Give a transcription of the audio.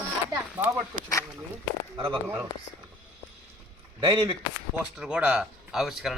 Dynamic poster కూడా ఆవిష్కరణ.